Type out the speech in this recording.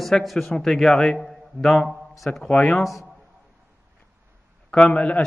Sectes se sont égarées dans cette croyance, comme.